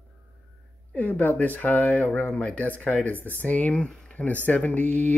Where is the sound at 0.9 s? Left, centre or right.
Left.